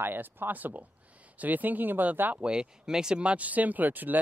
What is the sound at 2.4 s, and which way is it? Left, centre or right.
Speech, centre.